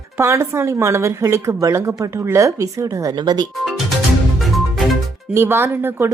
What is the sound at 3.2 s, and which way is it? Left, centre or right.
Speech, right.